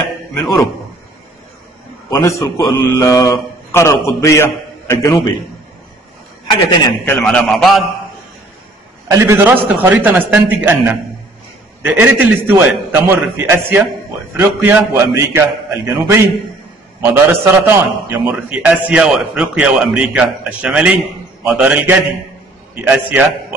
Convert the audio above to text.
من أوروبا ونصف القارة القطبية الجنوبية. حاجة تانية هنتكلم عليها مع بعض. قال لي بدراسة الخريطة نستنتج أن دائرة الاستواء تمر في آسيا وإفريقيا وأمريكا الجنوبية. مدار السرطان يمر في آسيا وإفريقيا وأمريكا الشمالية. مدار الجدي في آسيا.